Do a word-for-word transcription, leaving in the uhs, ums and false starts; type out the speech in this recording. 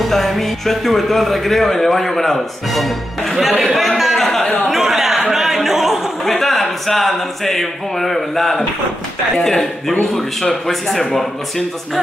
De mí, yo estuve todo el recreo en el baño con Agus. Responde. La respuesta nula, no, no. Me estaban acusando, no sé, un poco no con Lala. Este era el dibujo que yo después hice por doscientos.